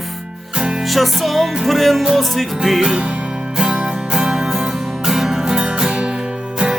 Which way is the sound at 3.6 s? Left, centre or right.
Right.